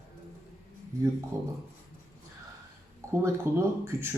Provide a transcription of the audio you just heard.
Yük kolu. Kuvvet kolu küçük.